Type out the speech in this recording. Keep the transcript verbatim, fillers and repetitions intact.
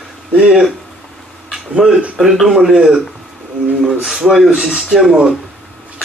И мы придумали свою систему.